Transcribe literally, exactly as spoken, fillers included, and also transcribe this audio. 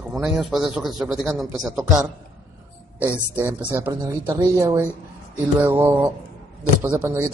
Como un año después de eso que te estoy platicando, empecé a tocar. Este, empecé a aprender guitarrilla, güey. Y luego, después de aprender guitarrilla,